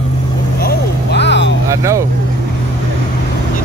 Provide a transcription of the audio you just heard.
Oh, wow. I know.